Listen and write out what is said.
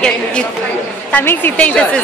That makes you think this is